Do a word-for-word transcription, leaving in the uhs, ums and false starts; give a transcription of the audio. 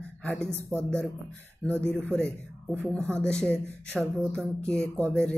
Hardinge পদ্মার নদীর উপরে। উপমহাদেশে সর্বপ্রথম কে কবে?